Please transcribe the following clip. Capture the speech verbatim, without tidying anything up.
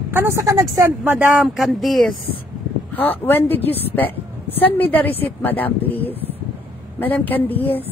Kano sa ka nag-send, Madam Candice? How, when did you spend? Send me the receipt, Madam, please. Madam Candice.